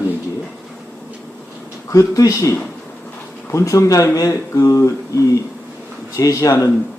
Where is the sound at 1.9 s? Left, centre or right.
Left.